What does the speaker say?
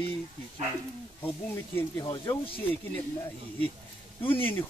Ti chu houbung mithengte ho jouse kinepna ahi hi. Tuni nikho.